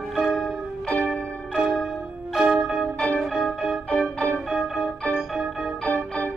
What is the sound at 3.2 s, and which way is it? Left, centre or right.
Music, centre.